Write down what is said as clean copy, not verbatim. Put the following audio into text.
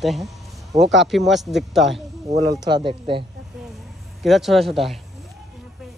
हैं, वो काफ़ी मस्त दिखता है, वो लोग थोड़ा देखते हैं। किधर छोटा छोटा है।